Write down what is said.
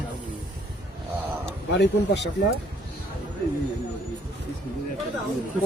বাড়ি কোন পাশে আপনার?